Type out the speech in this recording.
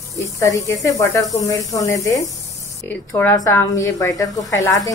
इस तरीके से बटर को मेल्ट होने दें। फिर थोड़ा सा हम ये बैटर को फैला देंगे।